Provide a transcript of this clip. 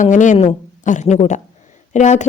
അങ്ങനെയെന്നോ അറിഞ്ഞുകൂടാ. രാഘവ.